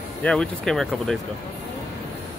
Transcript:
Yeah, we just came here a couple days ago.